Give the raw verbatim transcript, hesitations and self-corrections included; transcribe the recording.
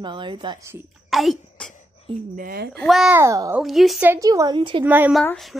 That she ate in there. Well, you said you wanted my marshmallow.